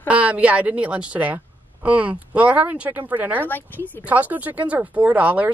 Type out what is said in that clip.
Yeah, I didn't eat lunch today. Well, we're having chicken for dinner. I like cheesy pickles. Costco chickens are $4.